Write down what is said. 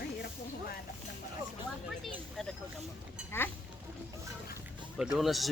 Mahirap pong humanap ng mga Ha? Padung na sa.